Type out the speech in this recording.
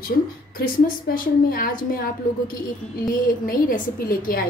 Christmas special में आज मैं आप लोगों के लिए एक नई रेसिपी लेके आई।